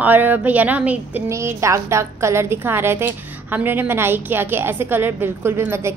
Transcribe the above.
और भैया ना हमें इतने dark dark colour दिखा रहे थे, हमने उन्हें मनाही किया कि ऐसे कलर बिल्कुल भी मत।